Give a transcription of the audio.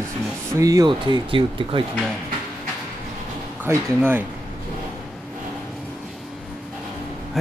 ですね。水曜定休って書いてない。書いてない。